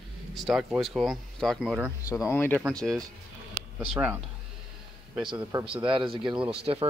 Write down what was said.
Stock voice coil, stock motor. So the only difference is the surround. Basically the purpose of that is to get a little stiffer.